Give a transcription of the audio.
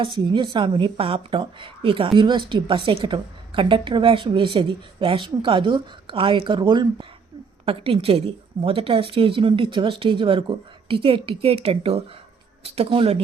Senior స్వామిని పాపటం, ఇక university bus ఎక్కటం, conductor వేషం వేసేది, వేషం కాదు ఆ యొక్క రోల్ ప్రకటించేది. మొదట స్టేజ్ నుండి చివరి స్టేజ్ వరకు టికెట్ టికెట్ అంటూ పుస్తకంలోని.